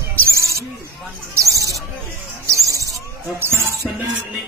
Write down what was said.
Tetap tenang.